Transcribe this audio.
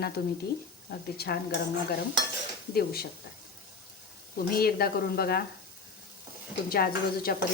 तुम्ही ती अगदी छान गरमागरम देऊ शकता. तुम्ही एकदा करून बघा. तुमच्या आजूबाजूच्या.